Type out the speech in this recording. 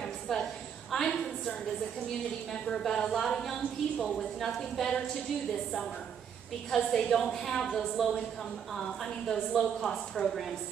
But I'm concerned as a community member about a lot of young people with nothing better to do this summer because they don't have those low-income, those low-cost programs.